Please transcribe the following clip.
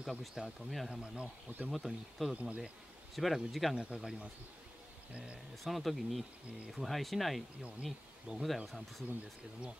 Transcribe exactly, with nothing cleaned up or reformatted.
穫した後、皆様のお手元に届くまでしばらく時間がかかります。えー、その時に、えー、腐敗しないように防腐剤を散布するんですけども。